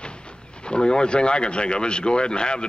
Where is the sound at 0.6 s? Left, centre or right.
Left.